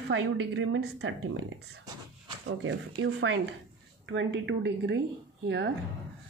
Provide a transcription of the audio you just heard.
5 degree means 30 minutes. Okay, you find 22 degree here.